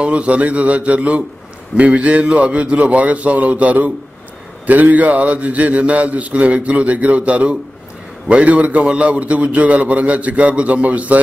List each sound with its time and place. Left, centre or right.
0.0 s a man's voice: right